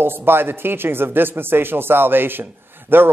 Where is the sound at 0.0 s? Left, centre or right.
Right.